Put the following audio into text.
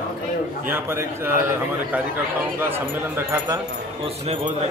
यहाँ पर एक हमारे कार्यकर्ताओं का सम्मेलन रखा था और स्नेह भोज।